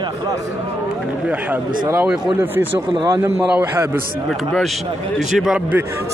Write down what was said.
البيع حابس، راهو يقول في سوق الغنم راهو حابس، الكباش يجيب ربي.